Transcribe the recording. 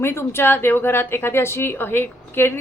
तुम्ही तुमच्या देवघरात एखादी अशी हे केळी.